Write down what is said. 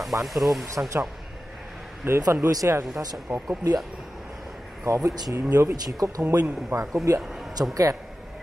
Bán chrome sang trọng. Đến phần đuôi xe chúng ta sẽ có cốp điện, có vị trí nhớ vị trí cốp thông minh và cốp điện chống kẹt.